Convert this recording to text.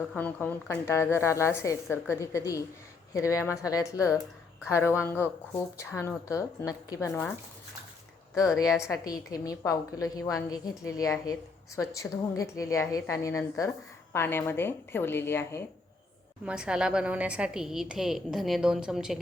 खाऊन खाऊन कंटाळा जर आला असेल तर कधीकधी हिरव्या मसाल्यातलं खारं वांगं खूप छान होतं, नक्की बनवा. तर यासाठी इथे मी पाव किलो ही वांगी घेतलेली आहेत, स्वच्छ धुवून घेतलेली आहेत आणि नंतर पाण्यामध्ये ठेवलेली आहे. मसाला बनवण्यासाठी इथे धने 2 चमचे.